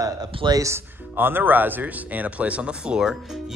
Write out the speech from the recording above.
A place on the risers and a place on the floor.